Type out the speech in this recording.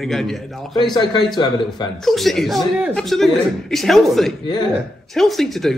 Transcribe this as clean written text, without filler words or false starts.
And going, yeah, no. But it's okay to have a little fantasy. Of course it is. Yeah, absolutely. It's healthy. Yeah. It's healthy to do.